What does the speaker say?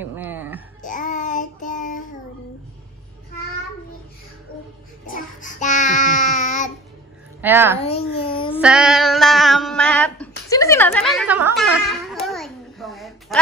Nih. Tahun kami ucapkan. Ayo. Selamat. Sini sini, saya nanya sama Oma.